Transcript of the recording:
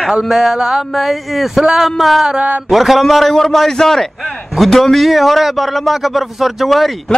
Hal meelamay isla maaraan. War kala maaray, war ma haysaane. Guddoomiyihii hore ee baarlamaanka Brofesor Jawaari.